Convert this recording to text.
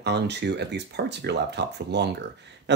onto at least parts of your laptop for longer. Now,